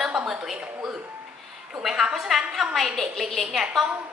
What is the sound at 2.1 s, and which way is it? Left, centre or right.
A woman's voice, centre.